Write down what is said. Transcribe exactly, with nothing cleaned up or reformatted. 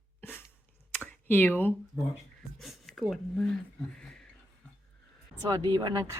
หิว What? กวนมาก สวัสดีวันอังค